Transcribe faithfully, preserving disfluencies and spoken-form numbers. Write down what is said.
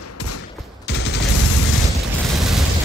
(no speech)